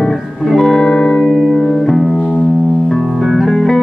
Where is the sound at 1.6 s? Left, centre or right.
Centre.